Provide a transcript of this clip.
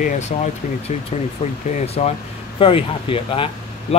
psi, 22, 23 psi. Very happy at that.